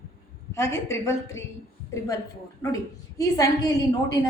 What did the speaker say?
ಹಾಗೆ 333 444. ನೋಡಿ, ಈ ಸಂಖ್ಯೆಯಲ್ಲಿ ನೋಟಿನ.